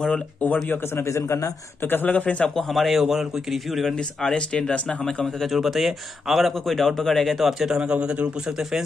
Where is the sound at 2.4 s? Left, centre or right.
Centre.